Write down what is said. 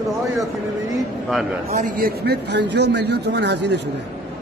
هایی را که می‌بینید، بله. هر یک متر 50 میلیون تومان هزینه شده.